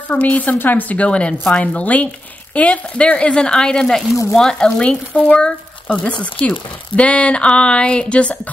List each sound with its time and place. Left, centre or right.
0.1 s speech: left
0.6 s speech: left
0.9 s speech: left
5.9 s speech: left